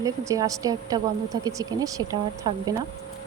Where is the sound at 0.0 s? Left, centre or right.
Centre.